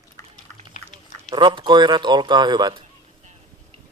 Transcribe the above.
Rop-koirat, olkaa hyvät.